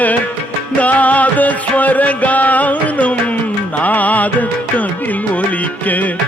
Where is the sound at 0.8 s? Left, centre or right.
Left.